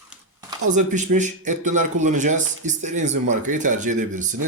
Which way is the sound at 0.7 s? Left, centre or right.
Centre.